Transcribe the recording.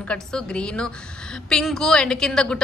Cuts green, pink and కింద గుట్ట.